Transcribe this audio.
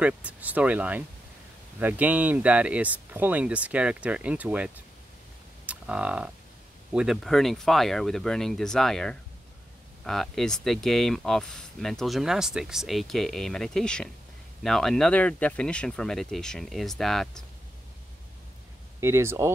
Script storyline, the game that is pulling this character into it with a burning fire, with a burning desire, is the game of mental gymnastics, aka meditation. Now, another definition for meditation is that it is